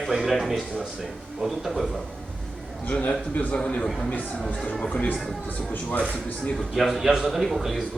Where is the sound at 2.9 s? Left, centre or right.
Left.